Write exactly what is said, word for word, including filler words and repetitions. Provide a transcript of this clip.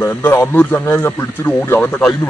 എന്റെ അന്നൊരു ചങ്ങായി ഞാൻ പിടിച്ചിട്ട് ഓടി, അവന്റെ കയ്യിൽ നിന്ന്.